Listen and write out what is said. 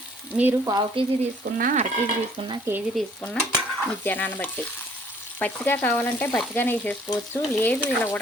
మీరు పావు కేజీ తీసుకున్నా, అర కేజీ తీసుకున్నా, కేజీ తీసుకున్నా మీ జనాన్ని బట్టి. పచ్చిగా కావాలంటే పచ్చిగానే వేసేసుకోవచ్చు. లేదు ఇలా.